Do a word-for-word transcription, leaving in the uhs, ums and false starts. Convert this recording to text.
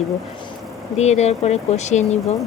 দিব। দিয়ে দেওয়ার পরে কষিয়ে নিব।